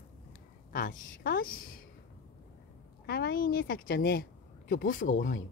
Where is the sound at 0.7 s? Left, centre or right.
Left.